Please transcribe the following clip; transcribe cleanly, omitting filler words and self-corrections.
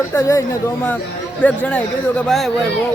કરતા જાય ને તો આમાં બે જણાએ કીધું કે ભાઈ ભાઈ.